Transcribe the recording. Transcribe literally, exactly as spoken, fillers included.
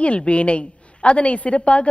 வீணை. அதனை சிறப்பாக.